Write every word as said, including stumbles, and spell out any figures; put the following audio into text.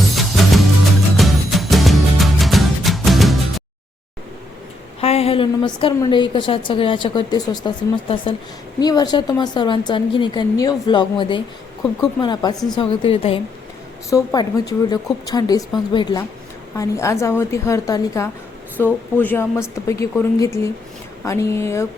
हाय, hello, नमस्कार मंडळी, कशा आहात सगळे? आशा करते स्वस्त असेल, मस्त असेल. मी वर्षा तुम्हा सर्वांचं आणखीन एका न्यू व्लॉगमध्ये खूप खूप मनापासून स्वागत करीत आहे. सो पाठीमागची व्हिडिओ खूप छान रिस्पॉन्स भेटला आणि आज होती हरतालिका. सो पूजा मस्तपैकी करून घेतली आणि.